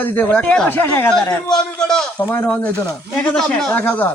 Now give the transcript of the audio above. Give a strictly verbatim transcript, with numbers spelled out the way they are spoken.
দিতে হবে একটা। শেষ এক হাজার। আমি বেটা। সময় রহন যাইতো না। এক হাজার শেষ। এক হাজার।